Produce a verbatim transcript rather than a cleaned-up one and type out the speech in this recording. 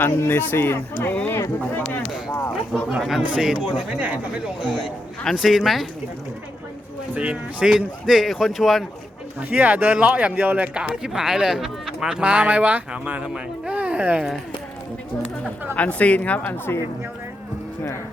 Unseen Unseen Unseen ไหม Seen Seen นี่ไอคนชวนเฮียเดินเลาะอย่างเดียวเลยกากที่หายเลย มา มาไหมวะ ถามมาทำไม เอ้อ Unseen ครับ unseen.